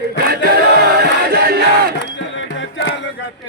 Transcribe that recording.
గజ్జలు గజ్జలు.